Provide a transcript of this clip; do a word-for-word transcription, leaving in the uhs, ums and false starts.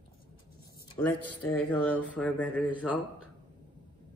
Let's stir it a little for a better result.